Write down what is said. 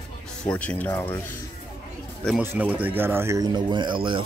$14. They must know what they got out here. You know, we're in LA.